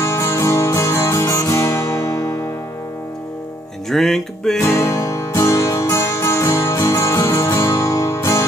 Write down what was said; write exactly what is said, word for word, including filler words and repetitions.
And drink a beer.